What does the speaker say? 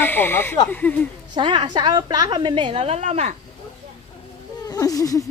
Cổ nó sửa. Sao sao plá họ mẹ mẹ nó lo mà.